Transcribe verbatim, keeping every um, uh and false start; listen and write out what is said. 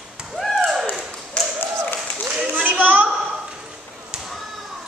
Moneyball.